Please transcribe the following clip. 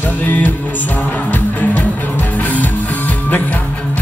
Tady jednou s váma nechám.